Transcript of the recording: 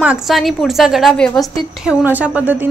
मागचा आणि पुढचा गळा व्यवस्थित ठेवून अशा पद्धतीने.